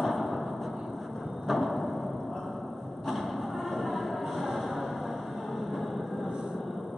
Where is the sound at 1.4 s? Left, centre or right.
Centre.